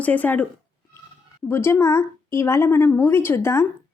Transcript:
మూసేశాడు. బుజ్జమ్మ, ఇవాళ మనం మూవీ చూద్దాం.